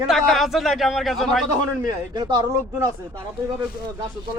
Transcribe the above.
টাকা আছে নাকি আমার কাছে ভাই? আমার কথা শোনেন মিয়া, এখানে তো আরো লোকজন আছে, তারা তো এইভাবে গাছের তলে।